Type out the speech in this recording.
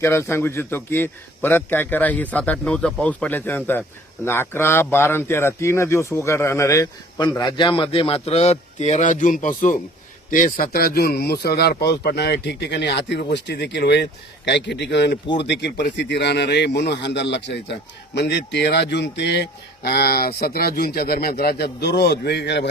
करायला सांगू इच्छितो की परत काय करा, ही 7, 8, 9चा पाऊस पडल्याच्या नंतर 11, 12 आणि 13 3 दिवस उघड राहणार आहे. पण राज्यामध्ये मात्र 13 जून पासून ते 17 जून मुसळधार पाऊस पडणार आहे. ठिकठिकाणी अतिवृष्टी देखील होईल, काही काही ठिकाणी पूर देखील परिस्थिती राहणार आहे. म्हणून हा अंदाज लक्षात घ्यायचा. म्हणजे 13 जून ते 17 जूनच्या दरम्यान राज्यात दररोज वेगवेगळ्या.